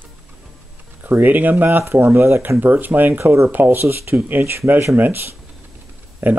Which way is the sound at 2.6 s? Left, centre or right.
Right.